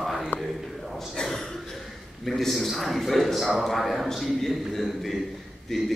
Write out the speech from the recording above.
Også. Men det centrale i forældresamarbejde er måske i virkeligheden det.